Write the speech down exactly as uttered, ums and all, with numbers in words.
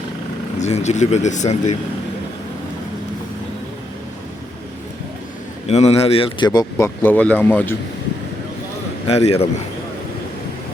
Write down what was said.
Zincirli Bedesten'deyim. İnanın her yer kebap, baklava, lahmacun. Her yer ama.